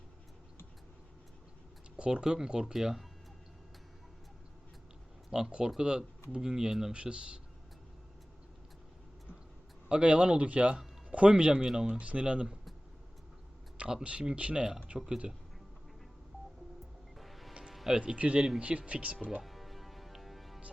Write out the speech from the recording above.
Korku yok mu korku ya? Lan korku da bugün yayınlamışız. Aga yalan olduk ya. Koymayacağım yayına ama sinirlendim. 62 bin kişi ne ya? Çok kötü. Evet, 250 bin kişi fix burada.